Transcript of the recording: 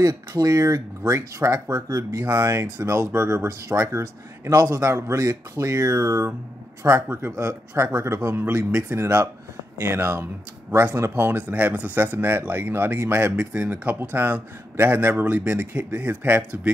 A clear, great track record behind Semelsberger versus strikers, and also it's not really a clear track record of him really mixing it up and wrestling opponents and having success in that. Like, you know, I think he might have mixed it in a couple times, but that has never really been his path to